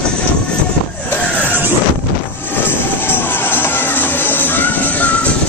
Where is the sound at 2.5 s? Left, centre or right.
Left.